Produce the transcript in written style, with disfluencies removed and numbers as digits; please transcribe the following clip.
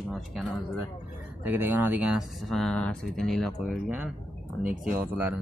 Ochganimizda tagida yonadigan светильник lar qo'yilgan. Nexia yozuvlarini.